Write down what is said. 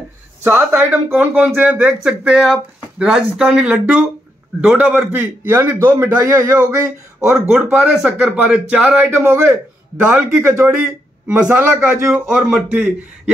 7 item कौन कौन से हैं देख सकते हैं आप। राजस्थानी लड्डू, डोडा बर्फी, यानी 2 मिठाइयां ये हो गई, और गुड़ पारे, शक्कर पारे, 4 आइटम हो गए। दाल की कचौड़ी, मसाला काजू और मट्ठी।